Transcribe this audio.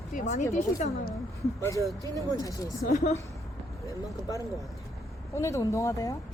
많이 뛰시잖아요. 맞아요. 뛰는 건 자신 있어요. 웬만큼 빠른 것 같아요. 오늘도 운동하대요?